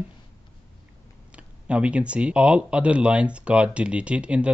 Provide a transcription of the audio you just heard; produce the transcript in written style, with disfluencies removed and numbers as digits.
Now we can see all other lines got deleted in the